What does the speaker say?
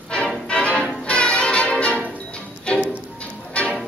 (no speech)